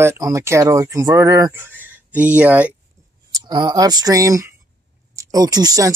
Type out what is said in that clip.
On the catalytic converter, the upstream O2 sensor.